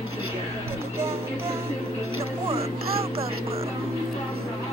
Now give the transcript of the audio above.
Da, da, da, da. The horror Powerpuff Girl.